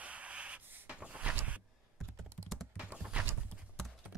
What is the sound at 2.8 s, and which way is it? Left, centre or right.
Horse, right.